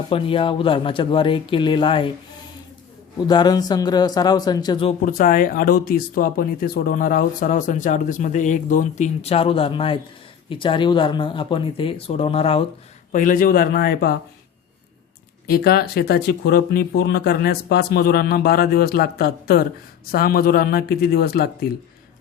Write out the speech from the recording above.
आपण या उदाहरणाच्या द्वारे केलेला आहे. उदाहरण संग्रह सराव संच जो पुढचा आहे 38, तो आपण इथे सोडवणार आहोत. सराव संच 38मध्ये 1, 2, 3, 4 उदाहरणं आहेत. ही चारही उदाहरणं आपण इथे सोडवणार आहोत. पहिलं जे उदाहरण आहे पहा, एका शेताची खुरपणी पूर्ण करण्यास 5 मजुरांना 12 दिवस लागतात, तर 6 मजुरांना किती दिवस लागतील?